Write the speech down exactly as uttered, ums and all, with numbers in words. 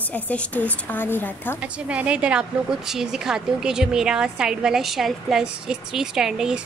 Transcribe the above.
ऐसे टेस्ट आ नहीं रहा था। अच्छा, मैंने इधर आप लोगों को एक चीज़ दिखाती हूँ कि जो मेरा साइड वाला शेल्फ प्लस इस्त्री स्टैंड है, ये।